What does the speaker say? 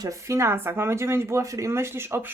W finansach mamy 9 buław, czyli myślisz o